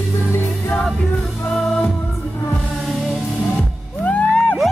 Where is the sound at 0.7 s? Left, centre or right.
Centre.